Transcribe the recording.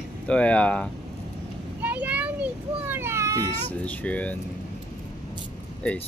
对啊。瑶瑶，你过来。第10圈，哎。